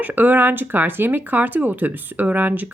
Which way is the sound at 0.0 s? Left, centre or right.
Right.